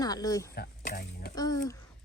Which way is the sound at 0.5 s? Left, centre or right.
Left.